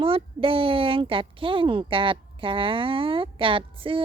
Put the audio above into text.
มดแดงกัดแข้งกัดขา กัดเสื้อ